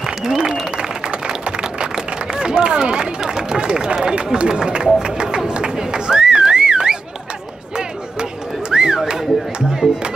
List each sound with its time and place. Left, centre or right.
0.0 s applause: centre
2.3 s speech: centre
5.0 s a sound: right
9.7 s speech: centre